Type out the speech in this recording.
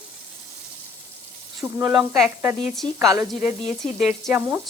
শুকনো লঙ্কা একটা দিয়েছি, কালো জিরে দিয়েছি 1.5 চামচ।